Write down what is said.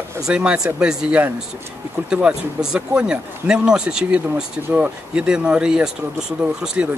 Займається бездіяльністю і культивацією беззаконня, не вносячи відомості до єдиного реєстру досудових розслідувань.